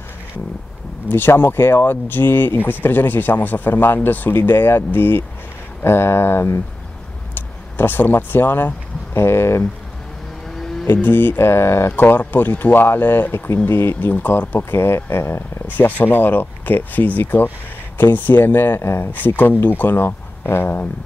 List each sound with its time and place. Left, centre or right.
1.0 s speech: left
9.1 s speech: left
10.9 s speech: left
11.9 s speech: left
14.1 s speech: left
15.6 s speech: left
18.8 s speech: left
19.1 s speech: left